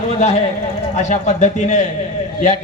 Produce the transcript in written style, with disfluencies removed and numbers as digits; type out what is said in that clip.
आहे. अशा पद्धतीने या.